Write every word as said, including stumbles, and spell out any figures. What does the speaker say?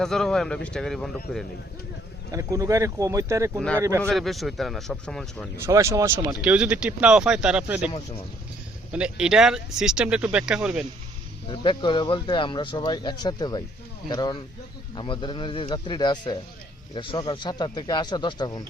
হাজারও হয়, আমরা বিশটা গাড়ি বন্ধ করে নিই। মানে কোনো গাড়ি কম হইতে পারে, কোনো গাড়ি না, কোনো গাড়ি বেশি হইতে পারে না, সব সমান সমান নিই। সবাই সমান সমান। কেউ যদি টিপ না অফ হয় তার আপনি সমান সমান। মানে এটার সিস্টেমটা একটু ব্যাখ্যা করবেন। ব্যাক করে বলতে আমরা সবাই একসাথে ভাই, কারণ আমাদের এখানে যে যাত্রীটা আছে এটা সকাল সাতটা থেকে আসা দশটা পর্যন্ত।